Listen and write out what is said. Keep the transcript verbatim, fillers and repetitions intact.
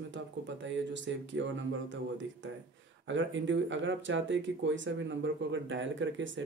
में तो आपको पता ही है जो सेव किया हुआ नंबर होता है वो दिखता है। अगर इंडिविजुअल अगर आप चाहते हैं कि कोई सा भी नंबर को अगर डायल करके सेट।